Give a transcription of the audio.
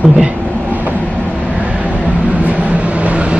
Okay.